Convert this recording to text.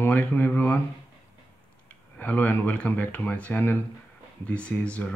Alaikum everyone. Hello and welcome back to my channel. This is